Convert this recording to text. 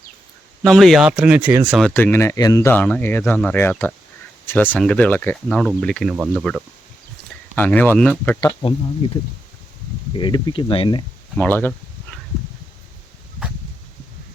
നമ്മൾ യാത്ര ഇങ്ങനെ ചെയ്യുന്ന സമയത്ത് ഇങ്ങനെ എന്താണ് ഏതാണെന്നറിയാത്ത ചില സംഗതികളൊക്കെ നമ്മുടെ മുമ്പിലേക്ക് ഇങ്ങനെ വന്നുപെടും. അങ്ങനെ വന്ന് പെട്ട ഒന്നാണ് ഇത്. പേടിപ്പിക്കുന്നു എന്നെ മുളകൾ.